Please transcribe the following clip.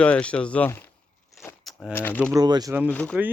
Я зараз за доброго вечора, ми з України.